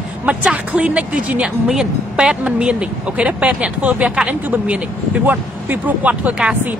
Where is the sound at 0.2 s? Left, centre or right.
Centre.